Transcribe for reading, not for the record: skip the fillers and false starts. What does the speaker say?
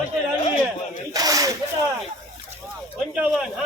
40, 45, 50, 55.